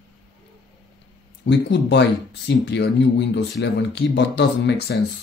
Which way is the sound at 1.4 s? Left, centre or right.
Left.